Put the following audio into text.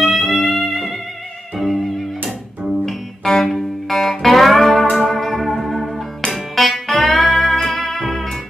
(no speech)